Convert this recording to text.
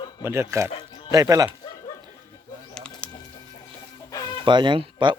บรรยากาศได้ไปล่ะ ปลาหยัง ปลา